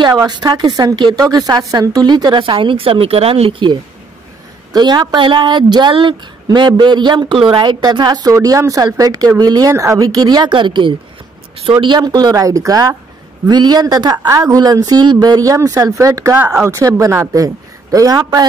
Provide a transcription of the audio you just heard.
अवस्था के संकेतों के साथ संतुलित रासायनिक समीकरण लिखिए। तो यहाँ पहला है, जल में बेरियम क्लोराइड तथा सोडियम सल्फेट के विलयन अभिक्रिया करके सोडियम क्लोराइड का विलयन तथा अघुलनशील बेरियम सल्फेट का अवक्षेप बनाते हैं। तो यहाँ